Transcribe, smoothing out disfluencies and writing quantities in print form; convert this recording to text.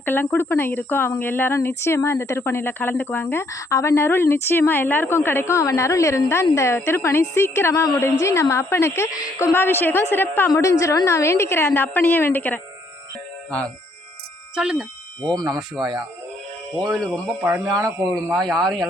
எல்லாம் குடுப்பனை இருக்கோ அவங்க எல்லாரும் நிச்சயமாக இந்த திருப்பணியில் கலந்துக்குவாங்க. அவன் அருள் நிச்சயமாக எல்லாருக்கும் கிடைக்கும். அவன் அருள் இருந்தால் இந்த திருப்பணி சீக்கிரமாக முடிஞ்சு நம்ம அப்பனுக்கு கும்பாபிஷேகம் சிறப்பாக முடிஞ்சிரும்னு நான் வேண்டிக்கிறேன். அந்த அப்பனையே வேண்டிக்கிறேன். சொல்லுங்க. ஓம் நம சிவாயா. கோவில் ரொம்ப பழமையான கோவிலுங்க. யாரும்.